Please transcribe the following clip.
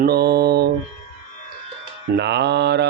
Narayan.